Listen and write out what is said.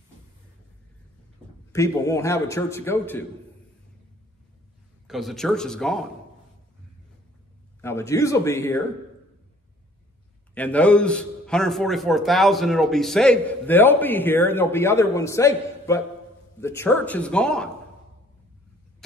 People won't have a church to go to because the church is gone. Now the Jews will be here, and those 144,000 that will be saved, they'll be here, and there'll be other ones saved, but the church is gone.